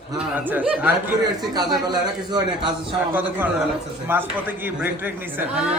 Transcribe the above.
আচ্ছা। ড্রাইভ করে এসেছি, কাজের বেলা এরা কিছু হয় না, কাজ সব আমাদের কতক্ষণ লাগতেছে। মাঝপথে কি ব্রেক ট্রেক নিছেন?